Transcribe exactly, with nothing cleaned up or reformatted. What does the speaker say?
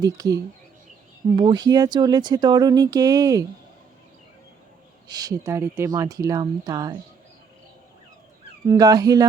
দিকে বহিয়া চলেছে তরণী কে? সেতারেতে বাঁধিলাম তার, গাহিলাম।